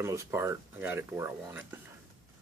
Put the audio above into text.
The most part, I got it to where I want it.